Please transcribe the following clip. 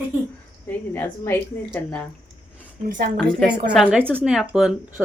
नाही की नाही, अजून माहित नाही त्यांना. मी सांगूच नाही कोणाला. सांगायचंच नाही आपण.